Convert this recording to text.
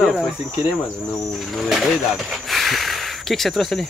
Não, foi sem querer, mano. Não, não lembrei da água. O que que você trouxe ali?